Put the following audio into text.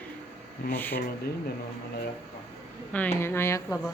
Motorla değil de normal ayakla. Aynen ayakla bas.